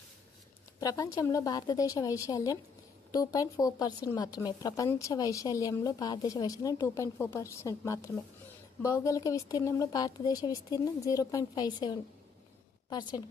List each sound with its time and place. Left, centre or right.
0.8 s speech: centre